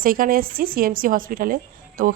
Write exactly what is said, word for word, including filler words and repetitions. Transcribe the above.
সেইখানে এসেছি সিএমসি হসপিটালে। তো।